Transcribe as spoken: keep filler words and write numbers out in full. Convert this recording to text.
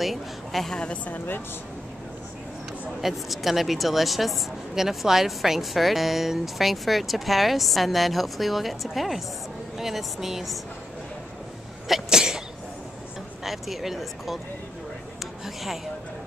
I have a sandwich. It's gonna be delicious. I'm gonna fly to Frankfurt and Frankfurt to Paris, and then hopefully we'll get to Paris. I'm gonna sneeze. I have to get rid of this cold. Okay.